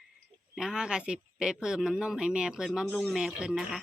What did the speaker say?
เดี๋ยวเราก็สิไปเพิ่มน้ำนมให้แม่เพิ่นบำรุงแม่เพิ่นนะคะ